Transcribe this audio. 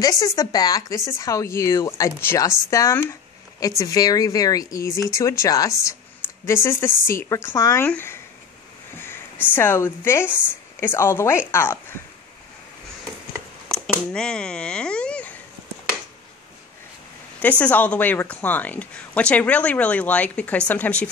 This is the back. This is how you adjust them. It's very, very easy to adjust. This is the seat recline. So this is all the way up. And then this is all the way reclined, which I really, really like because sometimes she